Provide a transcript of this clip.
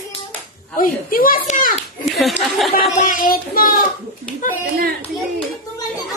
Uy, tiwasa! Babait mo! Sige.